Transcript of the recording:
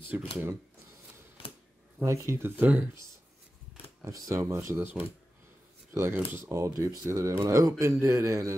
Super Saiyan him. Like he deserves. I have so much of this one. I feel like I was just all dupes the other day when I opened it, and